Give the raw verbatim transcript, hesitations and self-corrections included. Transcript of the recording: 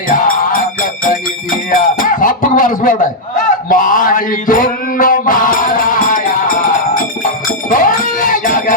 ಯಾಕ ತೆಗಿತೀಯ? ಸಪ್ಪಗೆ ಬಾರಿಸ್ಬೇಡ. ಮಾಡಿದುಣ್ಣು ಮಾರಾಯ. ಜಗ.